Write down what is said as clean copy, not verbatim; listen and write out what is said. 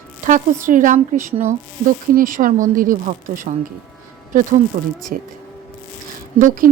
ঠাকুর শ্রীরামকৃষ্ণ দক্ষিণেশ্বর মন্দিরে ভক্ত সঙ্গে, প্রথম পরিচ্ছেদ। দক্ষিণ।